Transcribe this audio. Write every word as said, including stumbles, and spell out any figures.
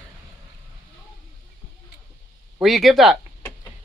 Where you give that?